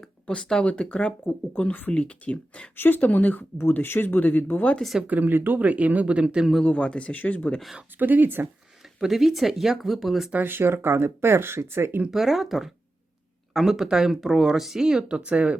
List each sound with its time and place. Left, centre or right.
0.3 s speech: centre
2.7 s speech: left
5.0 s speech: right
5.6 s speech: right
6.7 s speech: left
7.9 s speech: right
9.0 s speech: centre
10.3 s speech: right
12.1 s speech: centre
15.1 s speech: right